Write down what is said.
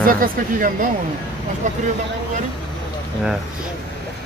Заказ ga kelganda uni. Mana shu apreldan olib bering. Ya.